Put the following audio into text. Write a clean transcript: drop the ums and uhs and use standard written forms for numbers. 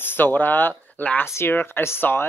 Soda last year. I saw